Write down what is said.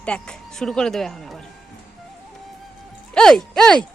দেখ শুরু করে দেবে এখন আবার। এই এই।